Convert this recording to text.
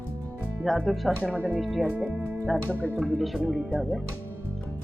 যতটুকু সসের মধ্যে মিষ্টি আছে ততটুকু একটু বিটের সঙ্গে দিতে হবে।